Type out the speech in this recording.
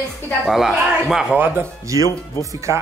Olha lá, uma roda e eu vou ficar